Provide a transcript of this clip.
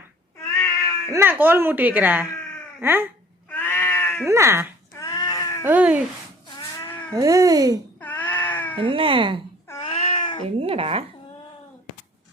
என்ன கோல் மூட்டி வைக்கிற? ஆ? என்ன? ஏய் ஏய், என்ன என்னடா?